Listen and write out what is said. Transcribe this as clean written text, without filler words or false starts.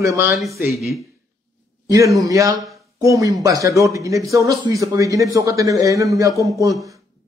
Suleimane Seidi, i na nomial komu embaixador di Guiné-Bissau na Suíça, pabia Guiné-Bissau ka tene, i na nomial komu